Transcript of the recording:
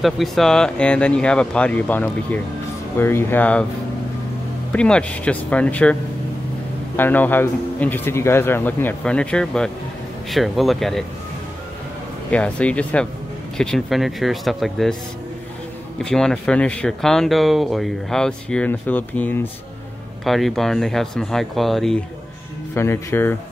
Stuff we saw, and then you have a Pottery Barn over here where you have pretty much just furniture. I don't know how interested you guys are in looking at furniture, but sure, we'll look at it. Yeah, so you just have kitchen furniture, stuff like this. If you want to furnish your condo or your house here in the Philippines, Pottery Barn, they have some high quality furniture.